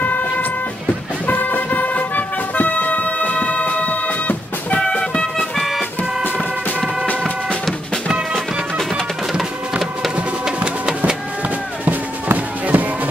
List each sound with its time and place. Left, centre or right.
0.0 s music: left
4.8 s music: left
8.3 s music: centre
9.4 s music: centre
10.4 s music: centre
11.8 s music: right